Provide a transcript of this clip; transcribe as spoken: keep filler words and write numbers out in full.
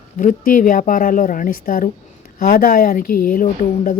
వృత్తి వ్యాపారాల్లో రాణిస్తారు. ఆదాయానికి ఏ లోటు ఉండదు.